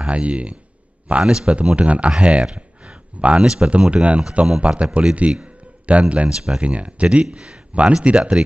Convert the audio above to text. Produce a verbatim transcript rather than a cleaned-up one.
A H Y, Pak Anies bertemu dengan Aher, Pak Anies bertemu dengan ketua umum partai politik, dan lain sebagainya. Jadi Pak Anies tidak terikat.